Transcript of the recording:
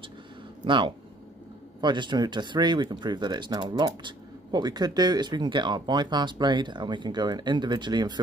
Now, if I just move it to 3, we can prove that it's now locked. What we could do is we can get our bypass blade and we can go in individually and fill.